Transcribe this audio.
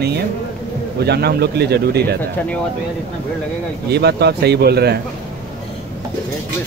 नहीं है, वो जानना हम लोग के लिए ज़रूरी रहता है। अच्छा नहीं हुआ तो यार इतना भीड़ लगेगा। ये बात तो आप सही बोल रहे हैं।